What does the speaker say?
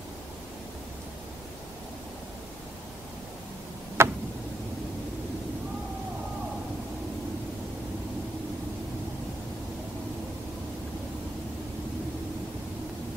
(no speech)